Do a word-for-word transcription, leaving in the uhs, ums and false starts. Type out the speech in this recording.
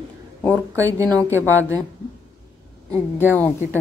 और कई दिनों के बाद गेहूं की।